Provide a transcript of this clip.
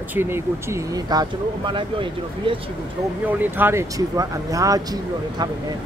အခြေအနေကိုကြည့်ရင်ဒါကျွန်တော်အမှန်တမ်းပြောရင်ကျွန်တော် PSG ကိုကျွန်တော်မျှော်လင့်ထားတဲ့ခြေစွမ်းအများကြီးမျှော်လင့်ထားပေမဲ့။